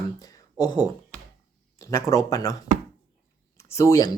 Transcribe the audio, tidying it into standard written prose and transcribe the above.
โอ้โห นักรบอะเนาะ สู้อย่าง